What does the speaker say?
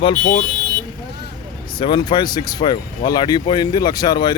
447565. వాళ్ళు అడిగిపోయింది 1,65,000.